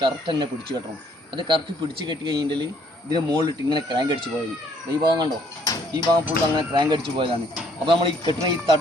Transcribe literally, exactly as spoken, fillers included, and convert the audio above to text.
Correct തന്നെ പിടിച്ച് കെട്ടണം. അത് കറക്റ്റ് പിടിച്ച് കെട്ടി കഴിഞ്ഞിട്ടുണ്ടെങ്കിൽ ഇതിന്റെ മുകളിലിട്ട് ഇങ്ങനെ ക്രാങ്ക് അടിച്ച് പോയത്. ഈ ഭാഗം കണ്ടോ, ഈ ഭാഗം ഫുള്ള് അങ്ങനെ ക്രാങ്ക് അടിച്ച് പോയതാണ്. അപ്പോൾ നമ്മൾ ഈ കെട്ടുന്ന ഈ.